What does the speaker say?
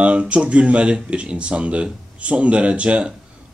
Çox gülməli bir insandır. Son dərəcə.